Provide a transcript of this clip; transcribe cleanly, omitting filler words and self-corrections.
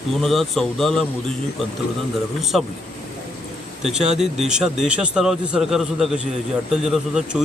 2014ला मोदीजी पंतप्रधान झाल्यापासून संपली. त्याच्या आधी देशस्तरावरची सरकारसुद्धा कशी यायची, अटलजीला सुद्धा 24.